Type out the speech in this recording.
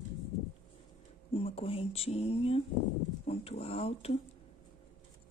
Uma correntinha, ponto alto.